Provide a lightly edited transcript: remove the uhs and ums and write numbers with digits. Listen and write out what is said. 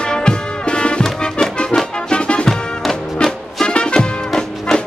(no speech)